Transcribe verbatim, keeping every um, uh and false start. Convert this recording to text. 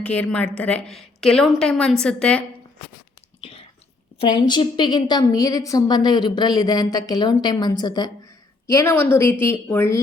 Care ಮಾಡ್ತಾರೆ. ಕೆಲವೊಂದು time ಅನಿಸುತ್ತೆ, ಫ್ರೆಂಡ್ಶಿಪ್ಪಿಗಿಂತ ಮೀರಿದ ಸಂಬಂಧ ಇವರಿಬ್ಬರಲ್ಲಿದೆ ಅಂತ ಕೆಲವೊಂದು ಟೈಮ್ ಅನಿಸುತ್ತೆ. ಏನೋ ಒಂದು ರೀತಿ ಒಳ್ಳೆ.